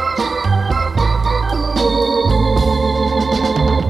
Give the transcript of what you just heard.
(no speech)